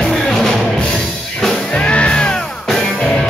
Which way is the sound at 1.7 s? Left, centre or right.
Left.